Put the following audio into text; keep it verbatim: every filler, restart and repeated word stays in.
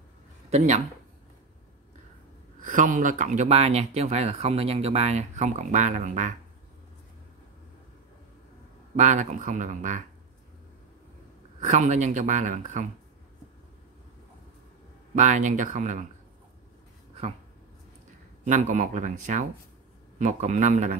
Tính nhẩm. không là cộng cho ba nha, chứ không phải là không là nhân cho ba nha. không cộng ba là bằng ba. ba là cộng không là bằng ba. không là nhân cho ba là bằng không. ba nhân cho không là bằng không. năm cộng một là bằng sáu. một cộng năm là bằng.